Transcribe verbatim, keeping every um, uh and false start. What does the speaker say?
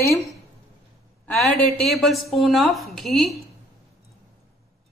Add a tablespoon of ghee.